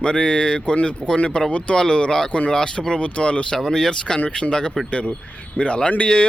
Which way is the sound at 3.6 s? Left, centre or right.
Centre.